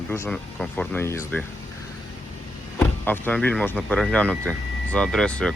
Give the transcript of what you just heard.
Дуже комфортної їзди. Автомобіль можна переглянути за адресою.